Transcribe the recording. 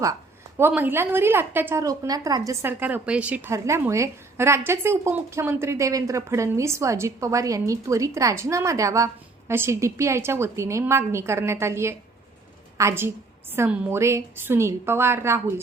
व महिलांवरील अत्याचार रोखण्यात राज्य सरकार अपयशी ठरल्यामुळे राज्याचे उपमुख्यमंत्री देवेंद्र फडणवीस व अजित पवार यांनी त्वरित राजीनामा द्यावा, अशी डीपीआयच्या वतीने मागणी करण्यात आली आहे. अजित सम मोरे, सुनील पवार, राहुल.